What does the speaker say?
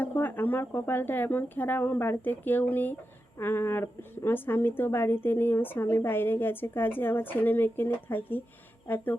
দেখো আমার কপালটা এমন খারাপ, আমার বাড়িতে কেউ নেই, আর আমার স্বামী তো বাড়িতে নেই, আমার স্বামী বাইরে গেছে কাজে, আমার ছেলে মেয়েকে নিয়ে থাকি। এত।